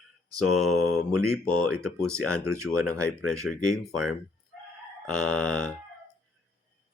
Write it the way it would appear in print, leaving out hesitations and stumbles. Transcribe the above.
So muli po, ito po si Andrew Chua ng High Pressure Game Farm.